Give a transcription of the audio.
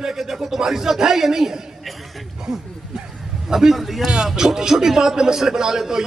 कि देखो तुम्हारी इज्जत है या नहीं है। अभी छोटी छोटी बात में मसले बना लेते हो।